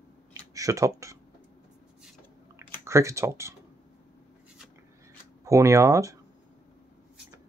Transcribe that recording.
Chatot, Kricketot, Pawniard,